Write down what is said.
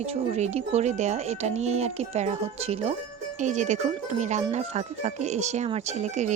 কিছু রেডি করে দেয়া, এটা নিয়েই আর কি প্যারা হচ্ছিল। এই যে দেখুন, আমি রান্নার ফাঁকে ফাঁকে এসে আমার ছেলেকে।